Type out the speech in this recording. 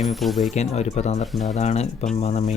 ഇപ്പോൾ ഉപയോഗിക്കാൻ അവരിപ്പോൾ തന്നിട്ടുണ്ട്. അതാണ് ഇപ്പം വന്ന മെയിൻ.